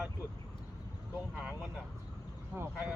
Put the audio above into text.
จุดตรงหางมันอ่ะ ใคร